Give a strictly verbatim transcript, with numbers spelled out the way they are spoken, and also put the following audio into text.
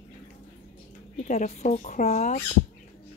You got a full crop.